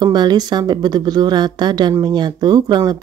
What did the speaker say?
Kembali sampai betul-betul rata dan menyatu, kurang lebih.